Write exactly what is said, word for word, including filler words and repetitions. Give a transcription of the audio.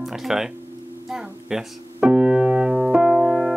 Okay. Now. Yes.